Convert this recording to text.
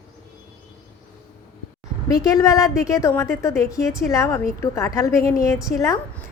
বিকেলবেলার দিকে তোমাদের তো দেখিয়েছিলাম, আমি একটু কাঁঠাল ভেঙে নিয়েছিলাম।